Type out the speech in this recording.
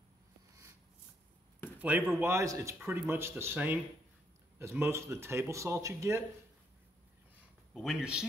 Flavor-wise, it's pretty much the same as most of the table salt you get. But when you're sea